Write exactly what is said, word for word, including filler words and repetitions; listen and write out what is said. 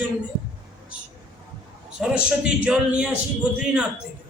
জন্যে সরস্বতীর জল নিয়ে আসি বদ্রীনাথ থেকে।